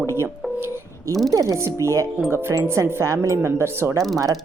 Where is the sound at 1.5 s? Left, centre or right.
Right.